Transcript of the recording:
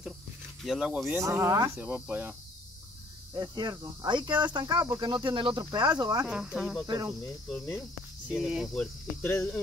Y el agua viene y se va para allá. Es cierto. Ahí queda estancado porque no tiene el otro pedazo, ¿va? Sí, ahí va a consumir, pero mira, viene con fuerza. Y tres,